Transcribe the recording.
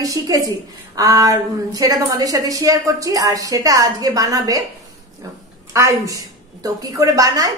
শিখেছি, আর সেটা তোমাদের সাথে শেয়ার করছি। আর সেটা আজকে বানাবে আয়ুষ। তো কি করে বানায়।